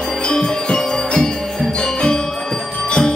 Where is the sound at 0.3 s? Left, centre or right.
Centre.